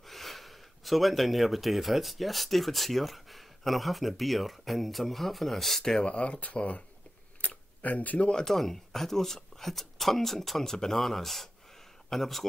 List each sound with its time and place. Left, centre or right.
0.0 s speech: centre
6.0 s speech: left
7.4 s a sound: left
8.3 s speech: centre